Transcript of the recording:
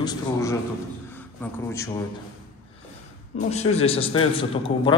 Люстру уже тут накручивают. Ну все, здесь остается только убрать.